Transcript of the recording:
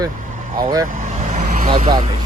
Але на даний